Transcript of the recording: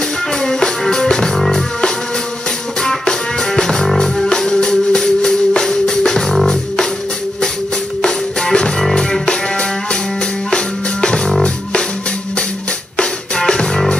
(no speech)